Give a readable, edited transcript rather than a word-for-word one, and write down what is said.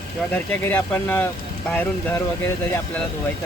किंवा घरच्या घरी आपण बाहेरून घर वगैरे जरी आपल्याला धुवायचं.